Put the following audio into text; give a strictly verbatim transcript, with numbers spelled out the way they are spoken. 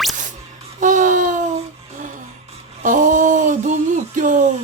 아, 아, 너무 웃겨.